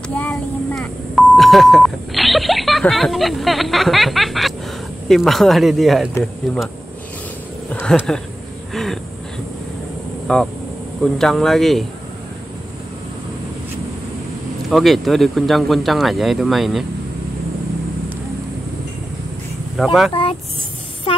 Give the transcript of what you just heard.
3, 5. 5 kali dia tuh, 5. Top, kuncang lagi. Oh gitu, dikuncang-kuncang aja itu mainnya. Berapa? Dapat.